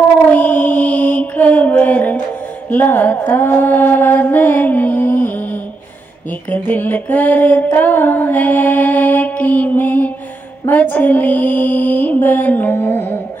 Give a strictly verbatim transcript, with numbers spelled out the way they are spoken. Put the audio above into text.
कोई खबर लाता नहीं। एक दिल करता है कि मैं मछली बनूं।